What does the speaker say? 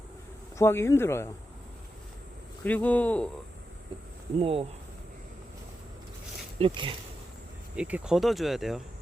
구하기 힘들어요. 그리고 뭐 이렇게 걷어줘야 돼요.